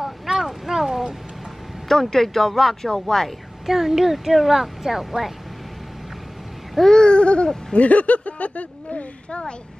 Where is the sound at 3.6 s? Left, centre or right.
Centre.